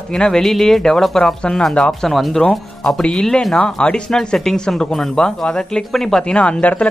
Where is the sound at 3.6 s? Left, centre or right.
Left.